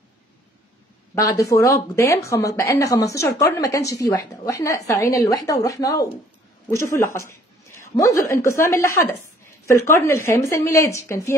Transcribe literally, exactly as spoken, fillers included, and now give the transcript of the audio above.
بعد فراق دام خم... بقالنا خمستاشر قرن ما كانش فيه وحده، وإحنا سعينا للوحدة ورحنا و... وشوفوا اللي حصل. منذ الانقسام اللي حدث في القرن الخامس الميلادي كان في.